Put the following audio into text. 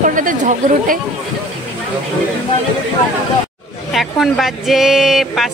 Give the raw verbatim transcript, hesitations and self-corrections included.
করবে তো ঝগড়ুটে। এখন বাজে পাঁচ।